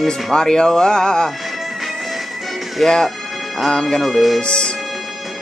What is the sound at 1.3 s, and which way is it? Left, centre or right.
Music, centre.